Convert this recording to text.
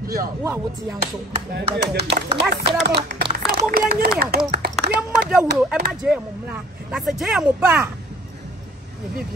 Wo a wote ya nso, wo ho bɛtɔ. Nti mɛsrɛ mo sɛ mom yɛnyere yɛn ho, yɛmmɔ dawuro ɛma JM mmra. Na sɛ JM ba a, yɛ biribi.